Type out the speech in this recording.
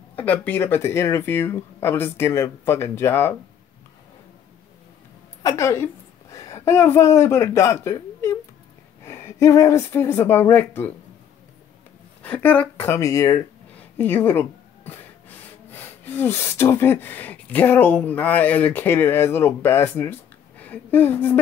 I got beat up at the interview. I was just getting a fucking job. I got violated by the doctor. He ran his fingers up my rectum. And I come here, you little stupid, ghetto, not educated ass little bastards. This